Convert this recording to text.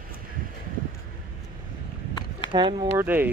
10 more days.